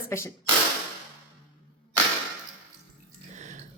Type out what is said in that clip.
Special.